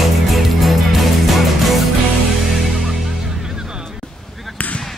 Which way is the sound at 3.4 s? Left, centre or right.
Right.